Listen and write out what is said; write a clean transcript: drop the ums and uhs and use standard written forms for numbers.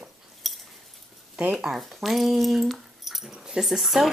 They are playing. This is so